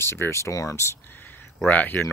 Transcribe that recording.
Severe storms. We're out here.